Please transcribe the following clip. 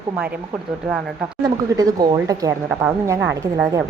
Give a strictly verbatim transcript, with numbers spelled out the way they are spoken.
കുമാരിയമ്മ കൊടുത്തു വിട്ടതാണ് കേട്ടോ. നമുക്ക് കിട്ടിയത് ഗോൾഡൊക്കെ ആയിരുന്നു കേട്ടോ. അപ്പോൾ അതൊന്നും ഞാൻ കാണിക്കുന്നില്ല, അതൊക്കെ.